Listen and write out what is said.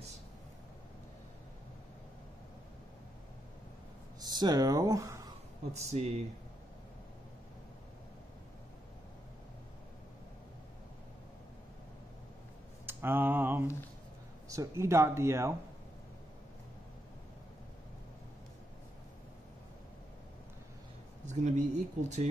So, let's see. So E dot dl is going to be equal to